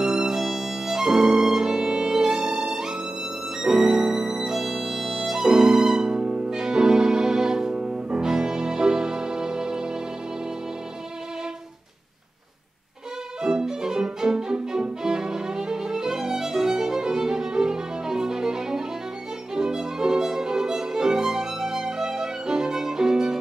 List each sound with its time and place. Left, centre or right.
0.0 s violin: centre
2.5 s music: centre
6.1 s music: right
6.6 s music: centre
13.4 s violin: centre